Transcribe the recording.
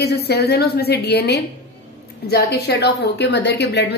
जो सेल्स है ना उसमें से डीएनए जाके शेड ऑफ होके मदर के ब्लड में।